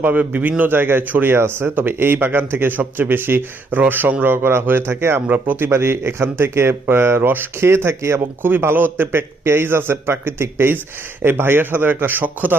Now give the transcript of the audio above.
ভাবে বিভিন্ন জায়গায় ছড়িয়ে আছে, তবে এই বাগান থেকে সবচেয়ে বেশি রস সংগ্রহ করা হয়ে থাকে। আমরা প্রতিবারই এখান থেকে রস খেয়ে থাকি এবং খুবই ভালো হতে পেজ আছে, প্রাকৃতিক পেজ। এই ভাইয়ের সাথে একটা সখ্যতা।